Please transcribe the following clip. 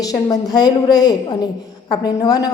બંધાયેલું રહે અને આપણે નવા નવા.